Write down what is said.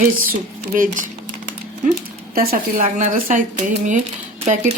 Veg soup, veg. त्यासाठी लागणारं साहित्य हे मी पॅकेट.